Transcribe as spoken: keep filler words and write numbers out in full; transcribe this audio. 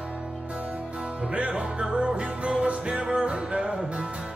Little girl, you know it's never enough.